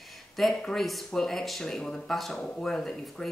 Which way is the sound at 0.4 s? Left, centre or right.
Centre.